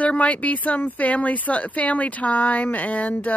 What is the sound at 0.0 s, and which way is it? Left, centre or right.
Speech, left.